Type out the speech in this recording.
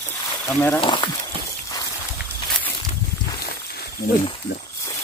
Kamera. Ini.